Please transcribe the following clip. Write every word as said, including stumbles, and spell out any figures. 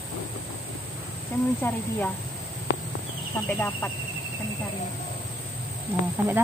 Saya mencari dia sampai dapat, saya mencarinya. Oh, sampai dapat.